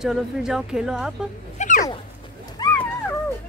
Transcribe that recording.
चलो फिर जाओ खेलो आप। चलो।